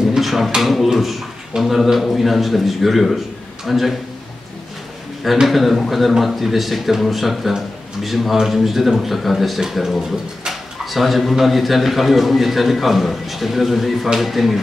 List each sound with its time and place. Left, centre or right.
0.2 s a sound: centre
0.6 s speech: centre
5.5 s speech: centre